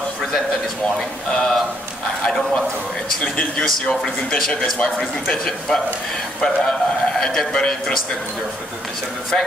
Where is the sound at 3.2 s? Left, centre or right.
Centre.